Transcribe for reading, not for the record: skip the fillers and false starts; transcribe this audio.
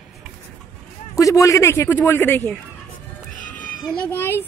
कुछ बोल के देखिए, कुछ बोल के देखिए। Hello guys.